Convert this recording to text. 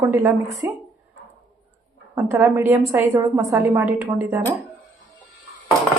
ಕೊಂಡಿಲ್ಲ mixie, ಒಂಥರ medium size ಒಳಗೆ ಮಸಾಲೆ ಮಾಡಿ ಇಟ್ಕೊಂಡಿದ್ದಾರೆ.